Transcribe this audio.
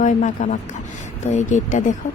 মা কামাখ্যা। তো এই গেটটা দেখো।